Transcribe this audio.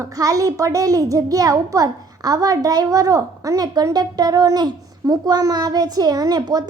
ખાલી પડેલી જગ્યા ઉપર આવા ડ્રાઈવરો અને કંડક્ટરોને મૂકવામાં આવે છે અને.